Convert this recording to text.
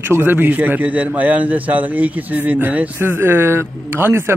Çok güzel bir hizmet. Teşekkür ederim. Ayağınıza sağlık. İyi ki siz bindiniz. Siz hangi